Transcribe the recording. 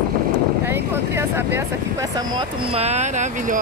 Aí encontrei essa peça aqui com essa moto maravilhosa.